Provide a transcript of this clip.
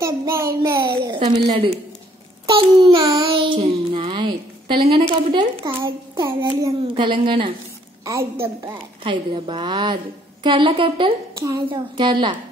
Tamil Nadu. Chennai. Chennai. Telangana capital? Telangana. Hyderabad. Hyderabad. Kerala capital? Kerala. Kerala.